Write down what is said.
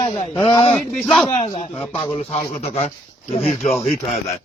হ্যাঁ, যাও। পাগল ছাগল কথা কয়, হিট হিট হয়ে যায়।